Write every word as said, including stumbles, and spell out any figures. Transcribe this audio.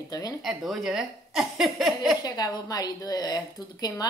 Tá vendo? É doida, né? Aí chegava o marido, é, tudo queimado.